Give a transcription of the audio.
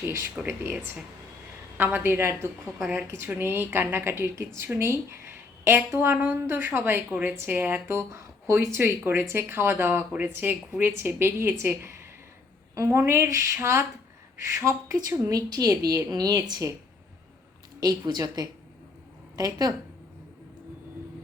শেষ করে দিয়েছে। আমাদের আর দুঃখ করার কিছু নেই, কান্নাকাটির কিচ্ছু নেই। এত আনন্দ সবাই করেছে, এত হইচই করেছে, খাওয়া দাওয়া করেছে, ঘুরেছে, বেরিয়েছে, মনের স্বাদ সব কিছু মিটিয়ে দিয়ে নিয়েছে এই পুজোতে, তাই তো?